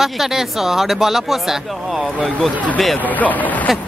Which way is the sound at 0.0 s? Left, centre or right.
Centre.